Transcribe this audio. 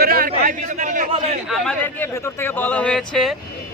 আমাদেরকে ভেতর থেকে বলা হয়েছে।